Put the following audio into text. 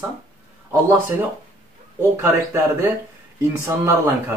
Allah seni o karakterde insanlarla.